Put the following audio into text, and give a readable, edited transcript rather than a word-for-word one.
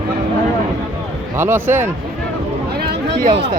ভালো আছেন? কি অবস্থা?